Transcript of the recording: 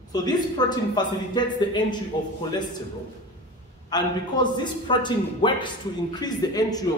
So this protein facilitates the entry of cholesterol, and because this protein works to increase the entry of